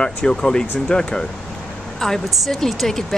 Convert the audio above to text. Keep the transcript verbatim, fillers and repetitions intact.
Back to your colleagues in DIRCO? I would certainly take it back.